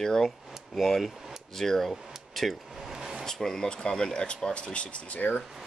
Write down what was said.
0102. It's one of the most common Xbox 360's error.